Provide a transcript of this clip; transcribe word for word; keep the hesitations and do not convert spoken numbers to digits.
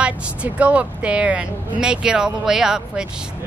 To go up there and make it all the way up, which